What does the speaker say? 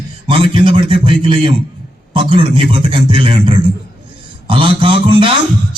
మనం కింద పడితే పైకి లేయం, పక్కనుడు నీ బతకంతేలే అంటాడు. అలా కాకుండా.